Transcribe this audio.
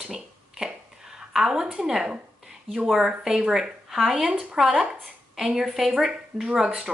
To me. Okay. I want to know your favorite high-end product and your favorite drugstore.